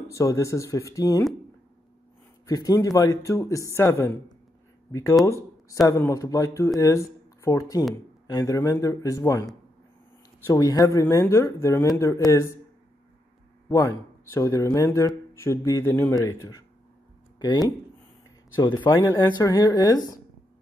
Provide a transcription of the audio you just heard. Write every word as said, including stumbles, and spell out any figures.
So this is fifteen. fifteen divided two is seven, because seven multiplied two is fourteen, and the remainder is one. So we have remainder, the remainder is one. So the remainder should be the numerator. Okay, so the final answer here is.